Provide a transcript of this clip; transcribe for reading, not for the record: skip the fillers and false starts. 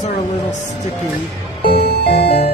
Are a little sticky.